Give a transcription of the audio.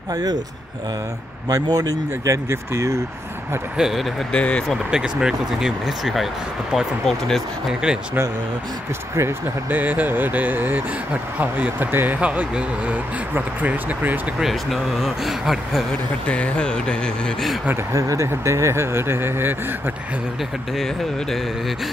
Hi Earth. My morning again gift to you. It's one of the biggest miracles in human history. The boy from Bolton is Hare Krishna, Krishna Krishna, Hare Hare, Hare Hare Hare Hare, Radha Krishna Krishna Krishna, Hare Hare Hare Hare, Hare Hare Hare Hare, Hare Hare Hare Hare.